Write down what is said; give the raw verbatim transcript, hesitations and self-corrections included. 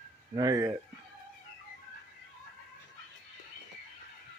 Not yet.